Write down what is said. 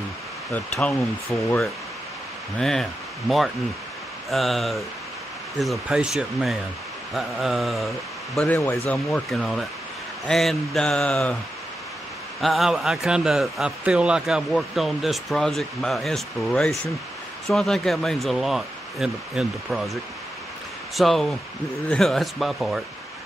A tone for it. Man, Martin is a patient man. But anyways, I'm working on it. And I feel like I've worked on this project by inspiration. So I think that means a lot in the project. So that's my part.